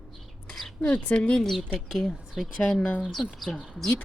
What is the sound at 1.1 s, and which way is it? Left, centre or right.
Speech, left.